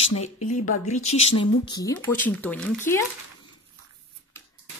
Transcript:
Либо гречичной муки, очень тоненькие.